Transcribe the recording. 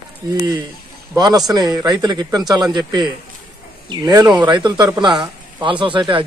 ఈ బోనస్ని రైతులకు ఇప్పించాలని చెప్పి నేను రైతుల తరపున పాల సొసైటీ.